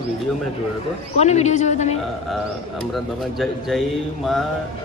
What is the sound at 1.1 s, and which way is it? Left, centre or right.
Speech, left.